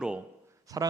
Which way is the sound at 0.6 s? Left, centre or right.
Right.